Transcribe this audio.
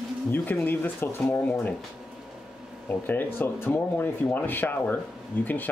You can leave this till tomorrow morning. Okay, so tomorrow morning, if you want to shower, you can shower.